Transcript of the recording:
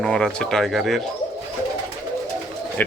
নর আছে টাইগারের।